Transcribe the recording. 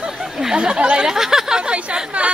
อะไรนะ ไฟช็อตมา